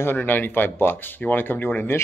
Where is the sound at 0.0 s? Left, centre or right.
Left.